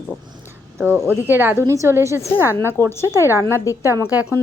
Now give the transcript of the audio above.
তো ওদিকে রাঁধুনি চলে এসেছে, রান্না করছে, তাই রান্নার দিকটা আমাকে এখন।